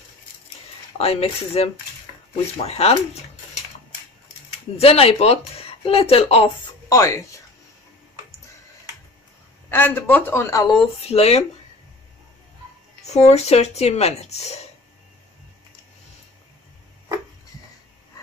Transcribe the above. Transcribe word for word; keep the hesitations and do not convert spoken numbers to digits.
I mix them with my hand. Then I put little of oil and put on a low flame for thirty minutes.